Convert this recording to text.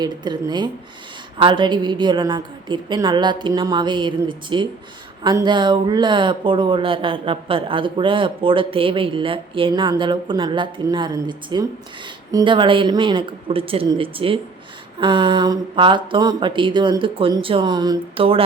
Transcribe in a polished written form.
எடுத்திருந்தேன். ஆல்ரெடி வீடியோவில் நான் காட்டியிருப்பேன். நல்லா திண்ணமாகவே இருந்துச்சு. அந்த உள்ளே போடுவோம்ல ரப்பர், அது கூட போட தேவையில்லை. ஏன்னா அந்தளவுக்கு நல்லா தின்னாக இருந்துச்சு. இந்த வளையலுமே எனக்கு பிடிச்சிருந்துச்சு. பார்த்தோம். பட் இது வந்து கொஞ்சம் தோடாக.